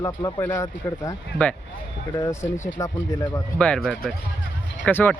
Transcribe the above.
आपला पहिला तिकडचा. तिकडं सनी शेटला आपण दिलाय बाजार. बर बर बर कसं वाटतं?